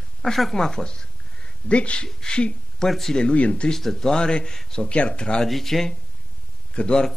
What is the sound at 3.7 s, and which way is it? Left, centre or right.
Speech, centre.